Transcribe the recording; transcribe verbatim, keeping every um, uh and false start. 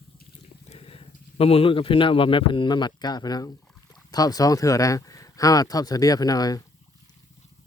มามุงรุ่นกับพี่น้องว่าแม่เพิ่นมามัดกะพี่น้อง ทอบสองเถื่อนะห้าทอบเสือเดียวพี่น้องเอ้ย